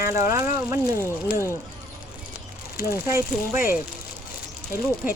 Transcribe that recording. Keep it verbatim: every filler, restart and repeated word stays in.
เราแล้วเรามันหนึ่งหนึ่ง หนึ่งใส่ถุงไว้ ให้ลูกให้